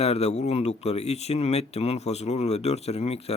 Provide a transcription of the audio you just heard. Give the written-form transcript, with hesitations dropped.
Bulundukları için meddi munfasıl olur ve dört harf miktarı.